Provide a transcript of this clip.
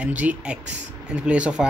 mgx in place of